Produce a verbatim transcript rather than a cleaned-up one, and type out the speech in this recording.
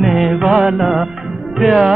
वाला प्यार।